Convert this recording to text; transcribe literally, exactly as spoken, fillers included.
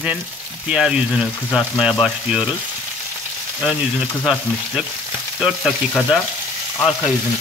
Diğer yüzünü kızartmaya başlıyoruz. Ön yüzünü kızartmıştık. dört dakikada arka yüzünü.